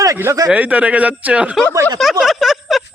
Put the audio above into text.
এই তো রেগে যাচ্ছে। তুলবো এটা, তুলবো।